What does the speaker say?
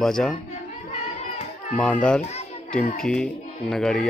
बाजा, मांदर, टिमकी, नगड़िया।